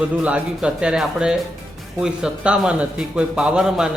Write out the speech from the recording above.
બધું લાગ્યું કે અત્યારે આપણે કોઈ સત્તામાં નથી, કોઈ પાવરમાં.